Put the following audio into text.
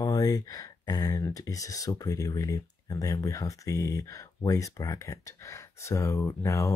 And it's just so pretty, really. And then we have the waist bracket. So now